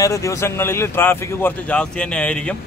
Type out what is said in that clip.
ദിവസങ്ങളിൽ ട്രാഫിക് കുറച്ച് ജാസ്തി തന്നെ ആയിരിക്കും.